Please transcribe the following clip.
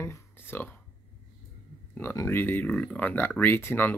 So nothing really on that rating on the